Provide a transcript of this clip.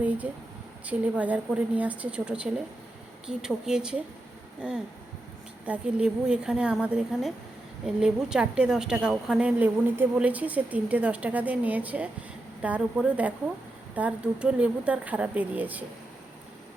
এই যে ছেলে বাজার করে নিয়ে আসছে, ছোট ছেলে কি ঠকিয়েছে। হ্যাঁ, তাকে লেবু এখানে আমাদের এখানে লেবু 4টে 10 টাকা, ওখানে লেবু নিতে বলেছি, সে 3টে 10 টাকা দিয়ে নিয়েছে। তার উপরেও দেখো তার দুটো লেবু তার খারাপ বেরিয়েছে।